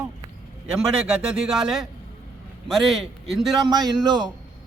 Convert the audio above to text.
ఎంబడే గద్దె దిగాలే. మరి ఇందిరమ్మ ఇల్లు.